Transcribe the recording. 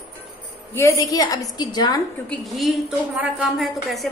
ये देखिए अब इसकी जान, क्योंकि घी तो हमारा काम है तो कैसे।